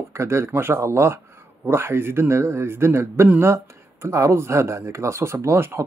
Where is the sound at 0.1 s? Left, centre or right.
Right.